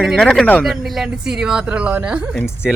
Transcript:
ഇങ്ങനെയൊക്കെ ഉണ്ടാവും. കണ്ണില്ലാണ്ട് ചിരി മാത്രമുള്ളവനാ. ഇൻസ്റ്റയിൽ.